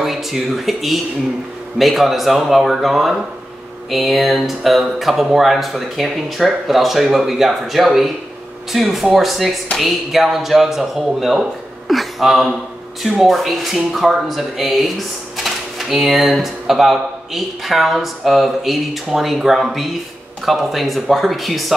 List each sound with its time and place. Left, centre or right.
0.0 s speech: centre